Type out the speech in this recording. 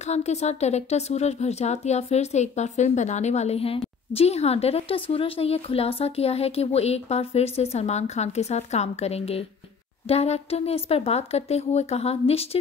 खान के साथ डायरेक्टर सूरज बड़जात्या फिर से एक बार फिल्म बनाने वाले हैं। जी हाँ, डायरेक्टर सूरज ने यह खुलासा किया है कि वो एक बार फिर से सलमान खान के साथ काम करेंगे। डायरेक्टर ने इस पर बात करते हुए कहा, निश्चित।